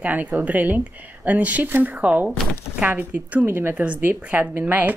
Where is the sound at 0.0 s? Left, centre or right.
Right.